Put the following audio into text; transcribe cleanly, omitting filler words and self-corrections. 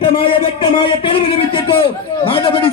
വ്യക്തമായ തെളിവ് ലഭിച്ചിട്ട് നടപടി.